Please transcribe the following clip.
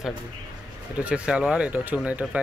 থাকবে। এটা হচ্ছে সালোয়ার, এটা হচ্ছে ওড়না। এটার প্রাইস।